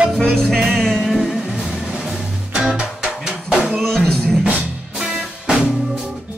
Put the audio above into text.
First hand, and fool understand.